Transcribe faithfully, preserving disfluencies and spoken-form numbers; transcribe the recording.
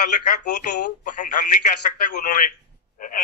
है वो तो हम, हम नहीं कह सकते कि उन्होंने।